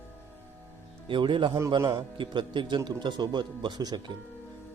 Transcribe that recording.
एवढे लहान बना की प्रत्येकजण तुमच्यासोबत बसू शकेल.